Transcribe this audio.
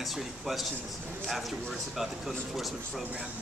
Answer any questions afterwards about the code enforcement program.